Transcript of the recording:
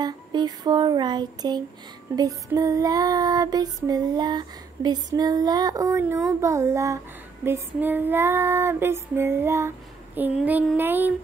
Before writing. Bismillah, Bismillah, Bismillah, Unuballah. Bismillah, Bismillah, in the name.